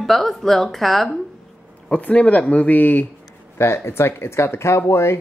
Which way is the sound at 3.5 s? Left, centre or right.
Left.